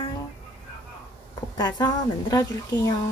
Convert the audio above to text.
볶아서 만들어 줄게요.